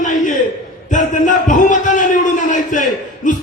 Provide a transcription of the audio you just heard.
नाहीये, तर त्यांना बहुमताने निवडून आणायचंय. नुसतं.